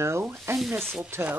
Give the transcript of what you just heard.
And mistletoe.